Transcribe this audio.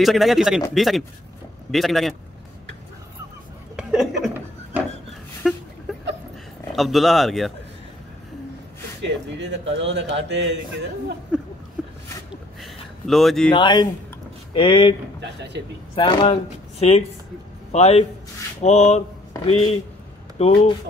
30 second रह गए, 30 second, 20 second, 20 second रह गए। अब्दुल्ला हार गया। लो जी। 9 8 7 6 5 4 3 2।